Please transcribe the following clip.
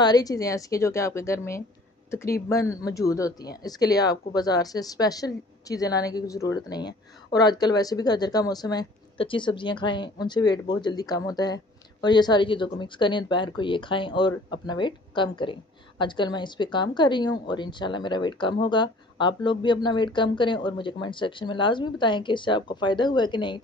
सारी चीज़ें ऐसी हैं जो कि आपके घर में तकरीबन मौजूद होती हैं। इसके लिए आपको बाज़ार से स्पेशल चीज़ें लाने की ज़रूरत नहीं है। और आजकल वैसे भी गाजर का मौसम है, कच्ची सब्जियां खाएं, उनसे वेट बहुत जल्दी कम होता है। और ये सारी चीज़ों को मिक्स करें, दोपहर को ये खाएं और अपना वेट कम करें। आजकल मैं इस पर काम कर रही हूँ और इंशाल्लाह मेरा वेट कम होगा। आप लोग भी अपना वेट कम करें और मुझे कमेंट सेक्शन में लाजमी बताएं कि इससे आपको फ़ायदा हुआ है कि नहीं।